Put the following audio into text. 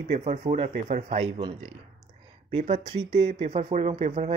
Paper 4 আর paper 5 অনুযায়ী। Paper 3-তে paper 4 এবং paper 5।